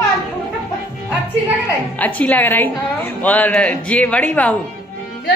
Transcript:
अच्छी लग रही, अच्छी लग रही। और ये बड़ी बहू।